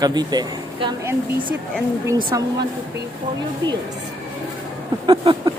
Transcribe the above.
Cavite. Come and visit and bring someone to pay for your bills.